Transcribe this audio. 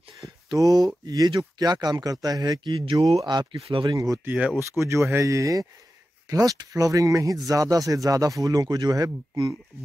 तो ये जो क्या काम करता है कि जो आपकी फ्लावरिंग होती है उसको जो है ये फर्स्ट फ्लावरिंग में ही ज़्यादा से ज़्यादा फूलों को जो है।